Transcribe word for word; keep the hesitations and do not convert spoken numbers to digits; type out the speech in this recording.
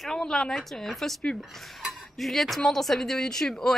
Clairement de l'arnaque, euh, fausse pub. Juliette ment dans sa vidéo YouTube. O.